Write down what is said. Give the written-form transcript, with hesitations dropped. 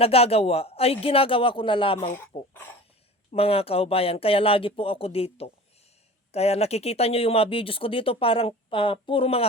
Nagagawa, ay ginagawa ko na lamang po, mga kaubayan. Kaya lagi po ako dito. Kaya nakikita nyo yung mga videos ko dito, parang puro mga